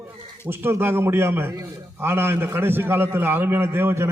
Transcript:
உஷ்ணம் தாங்க முடியாம. ஆனா இந்த கடைசி காலத்துல அருமையான தேவ.